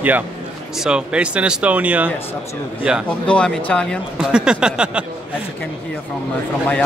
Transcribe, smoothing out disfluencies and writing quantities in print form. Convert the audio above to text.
Yeah. So based in Estonia. Yes, absolutely. Yeah. Although I'm Italian, but as you can hear from my